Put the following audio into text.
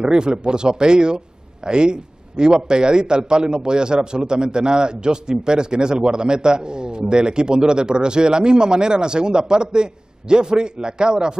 Rifle por su apellido, ahí iba pegadita al palo y no podía hacer absolutamente nada Justin Pérez, quien es el guardameta del equipo Honduras del Progreso. Y de la misma manera en la segunda parte, Jeffrey La Cabra.